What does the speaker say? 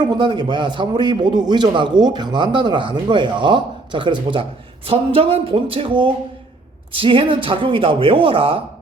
본다는 게 뭐야? 사물이 모두 의존하고 변화한다는 걸 아는 거예요. 자, 그래서 보자. 선정은 본체고 지혜는 작용이다. 외워라.